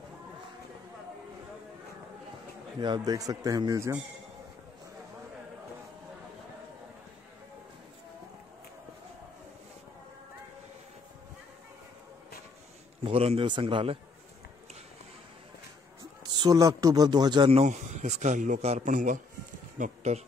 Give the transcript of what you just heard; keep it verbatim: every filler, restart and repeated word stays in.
ये आप देख सकते हैं म्यूजियम। भोरमदेव संग्रहालय सोलह अक्टूबर दो हज़ार नौ इसका लोकार्पण हुआ। डॉक्टर।